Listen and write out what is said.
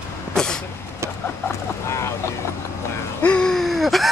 Wow, dude. Wow.